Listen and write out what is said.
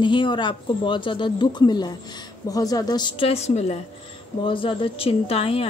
और आपको बहुत ज़्यादा दुख मिला है, बहुत ज़्यादा स्ट्रेस मिला है, बहुत ज़्यादा चिंताएं।